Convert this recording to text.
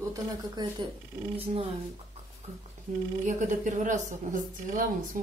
Вот она какая-то, не знаю, ну, я когда первый раз она зацвела, мы с